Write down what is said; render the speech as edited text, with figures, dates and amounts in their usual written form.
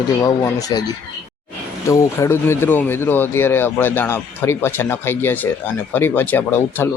વાવવાનું છે હજી. તો ખેડૂત મિત્રો, અત્યારે આપણે દાણા ફરી પાછા નખાઈ ગયા છે અને ફરી પાછી આપણે ઉથલ.